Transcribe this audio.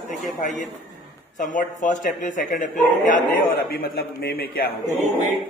देखिए भाई, ये समवॉट 1 अप्रैल, 2 अप्रैल को क्या थे और अभी मतलब मई में क्या हो गया।